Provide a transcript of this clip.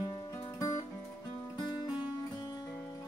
(no speech)